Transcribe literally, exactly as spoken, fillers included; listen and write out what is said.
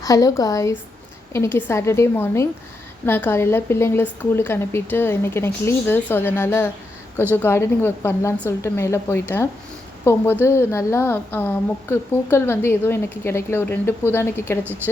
Hello guys, இன்றைக்கி Saturday morning. நான் காலையில் பிள்ளைங்களை ஸ்கூலுக்கு அனுப்பிட்டு, இன்றைக்கி எனக்கு லீவு. ஸோ அதனால் கொஞ்சம் கார்டனிங் ஒர்க் பண்ணலான்னு சொல்லிட்டு மேலே போயிட்டேன். போகும்போது நல்லா மொக்கு பூக்கள் வந்து எதுவும் எனக்கு கிடைக்கல. ஒரு ரெண்டு பூ தான் எனக்கு கிடச்சிச்சு.